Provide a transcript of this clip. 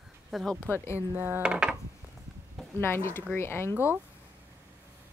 That he'll put in the 90-degree angle.